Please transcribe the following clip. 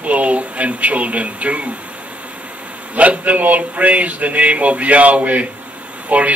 And children too. Let them all praise the name of Yahweh, for his